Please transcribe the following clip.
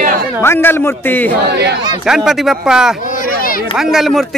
मंगल मूर्ति, Ganpati Bappa मंगल मूर्ति।